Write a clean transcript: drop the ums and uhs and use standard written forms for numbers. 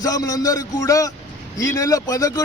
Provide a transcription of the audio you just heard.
స్వాములందరూ కూడా ఈ నెల 11.